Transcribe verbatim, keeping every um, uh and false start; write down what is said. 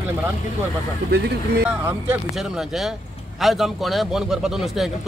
आमी कितें करपा? सो बेजिकली तुमी आमच्या फिशरमॅनाचें आयज आमी कोणें बंद करपाचो नुस्तें.